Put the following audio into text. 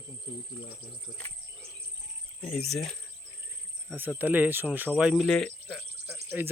এই যে, আচ্ছা তাহলে শোন, সবাই মিলে এই।